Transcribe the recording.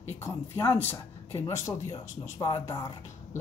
Y confianza que nuestro Dios nos va a dar.